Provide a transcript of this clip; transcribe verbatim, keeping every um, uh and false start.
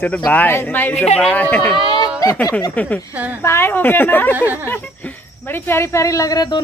तो bye bye bye हो गया ना। बड़ी प्यारी प्यारी लग रहे दोनों।